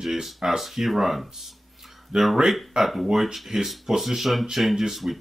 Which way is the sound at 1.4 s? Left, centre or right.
Centre.